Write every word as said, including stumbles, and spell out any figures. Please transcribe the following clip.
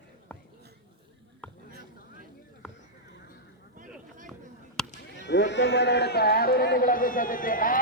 ಉತ್ತಮವಾದ ಹೊಡೆತ, ಆರು ರನ್ನುಗಳಾಗುವ ಸಾಧ್ಯತೆ.